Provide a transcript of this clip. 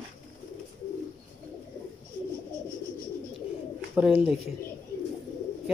परेल देखिए।